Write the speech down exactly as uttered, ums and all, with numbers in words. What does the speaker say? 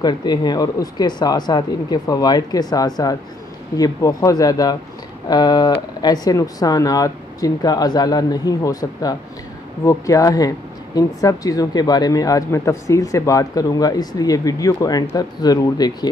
करते हैं और उसके साथ साथ इनके फ़वाइद के साथ साथ ये बहुत ज़्यादा ऐसे नुकसानात जिनका अज़ाला नहीं हो सकता वो क्या हैं, इन सब चीज़ों के बारे में आज मैं तफसील से बात करूंगा, इसलिए वीडियो को एंड तक ज़रूर देखिए।